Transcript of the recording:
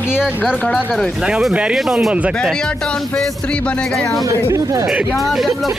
ये घर खड़ा करो। यहाँ पे बैरियर टाउन बन सकता है। Barrier town phase 3 बनेगा यहाँ पे। यहाँ से हम लोग।